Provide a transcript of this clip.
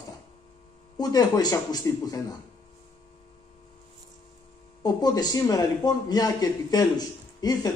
Ούτε έχω εισακουστεί πουθενά. Οπότε σήμερα λοιπόν, μια και επιτέλους ήρθε